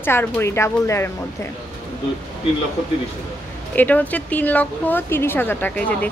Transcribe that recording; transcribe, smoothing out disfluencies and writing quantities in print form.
4 ভরি ডাবল লেয়ারের মধ্যে। 3,30,000। এটা হচ্ছে 3,30,000 টাকা। এই যে।